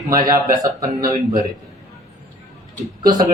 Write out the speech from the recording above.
माझ्या अभ्यासात पण नवीन भर येते. इतकं सगळं.